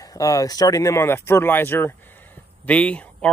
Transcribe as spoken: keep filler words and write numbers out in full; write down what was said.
Uh, starting them on the fertilizer. They are.